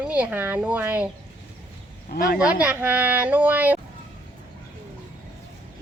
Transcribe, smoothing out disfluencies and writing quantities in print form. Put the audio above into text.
มีห้าหน่วย ทั้งเบิดน่ะห้าหน่วย